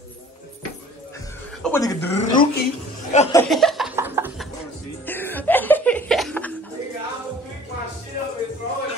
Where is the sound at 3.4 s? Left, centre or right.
Centre.